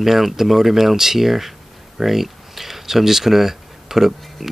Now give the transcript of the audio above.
Mount the motor mounts here, right? So I'm just gonna put a